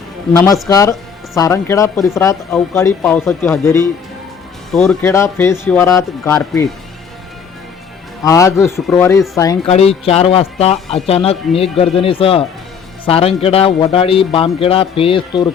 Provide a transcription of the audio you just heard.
नमस्कार. सारंगखेडा परिसरात अवकाळी पावसाची हजेरी. तोरखेडा फेस शिवारात गारपीट. आज शुक्रवारी सायंकाळी 4 वाजता अचानक मेघगर्जनेसह सारंगखेडा, वडाळी, बामखेडा, फेस, तोर.